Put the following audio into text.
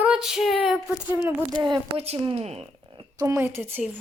Коротше, потрібно буде потім помити цей.